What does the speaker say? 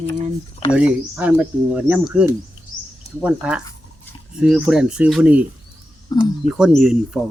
เดี๋ยวนี้ผ่านประตูกันย่ำขึ้น ทุกวันพระ ซื้อผู้นั้นซื้อผู้นี้ มีคนยืนเฝ้า